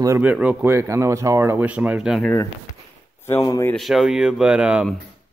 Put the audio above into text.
A little bit real quick. I know it's hard. I wish somebody was down here filming me to show you, but.